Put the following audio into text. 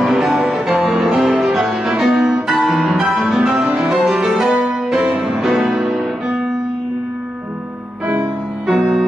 (no speech)